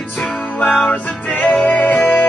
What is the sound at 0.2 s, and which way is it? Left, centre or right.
Music, left.